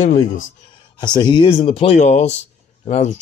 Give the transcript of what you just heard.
Leaguers. I said he is in the playoffs, and I was.